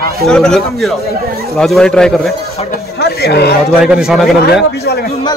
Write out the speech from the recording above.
तो राजू भाई ट्राई कर रहे हैं, तो राजू भाई का निशाना गलत गया।